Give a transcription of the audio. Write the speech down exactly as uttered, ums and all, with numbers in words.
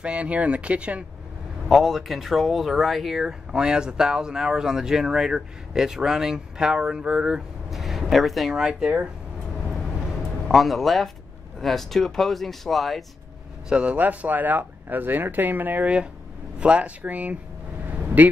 Fan here in the kitchen. All the controls are right here. Only has a thousand hours on the generator. It's running, power inverter, everything right there. On the left, it has two opposing slides. So the left slide out has the entertainment area, flat screen, D